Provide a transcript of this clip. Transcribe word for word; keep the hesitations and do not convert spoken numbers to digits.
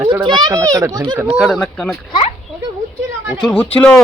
প্রচুর ভূত ছিল।